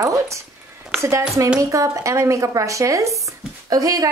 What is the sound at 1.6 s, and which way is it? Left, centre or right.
A woman's voice, right.